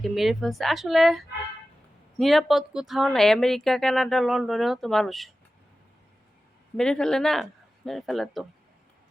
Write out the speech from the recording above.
মেরে ফেলছে। আসলে নিরাপদ কোথাও নাই। আমেরিকা, কানাডা, লন্ডনেও তো মানুষ মেরে ফেলে না? মেরে ফেলে তো।